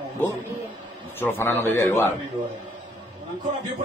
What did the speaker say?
Boh, ce lo faranno vedere, guarda. Ancora più.